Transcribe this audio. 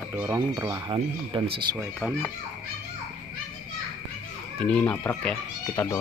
Dorong perlahan dan sesuaikan. Ini nabrak ya, kita dorong.